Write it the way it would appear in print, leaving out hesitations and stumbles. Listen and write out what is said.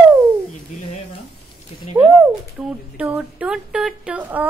ये बिल है अपना, कितने का? To to to to to.